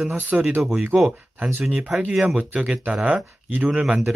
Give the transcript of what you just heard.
헛소리도 보이고 단순히 팔기 위한 목적에 따라 이론을 만들어.